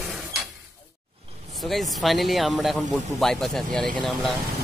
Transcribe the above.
So guys finally আমরা এখন বোলপুর বাইপাসে আছি, আর এখানে আমরা